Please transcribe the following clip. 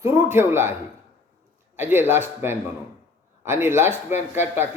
सुरू ठेवला आहे as a last man म्हणून. आणि लास्ट मॅन का टाकले?